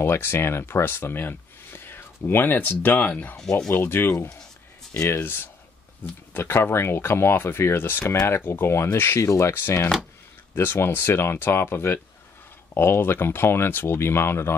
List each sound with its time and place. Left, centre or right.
0.0 s speech: left
3.8 s speech: left
8.0 s speech: left
9.5 s speech: left